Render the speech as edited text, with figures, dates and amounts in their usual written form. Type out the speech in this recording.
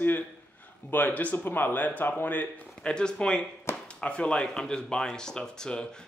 See it? But just to put my laptop on it, at this point, I feel like I'm just buying stuff to